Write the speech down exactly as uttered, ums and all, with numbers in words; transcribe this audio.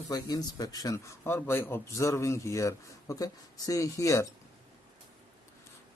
By inspection or by observing here. Okay, see here.